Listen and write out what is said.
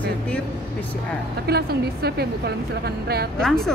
Positif PCR. Tapi langsung di swab ya Bu kalau misalkan reaktif. Langsung.